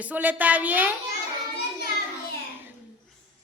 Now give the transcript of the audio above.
શું લેતા આવીએ?